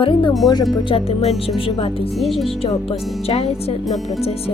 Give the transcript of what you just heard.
Тварина може почати менше вживати їжі, що позначається на процесі.